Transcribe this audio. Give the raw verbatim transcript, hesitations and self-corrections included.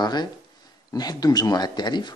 Carré. نحدو مجموعة التعريف.